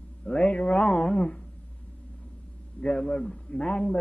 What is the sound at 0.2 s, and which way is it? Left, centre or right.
A man's voice, left.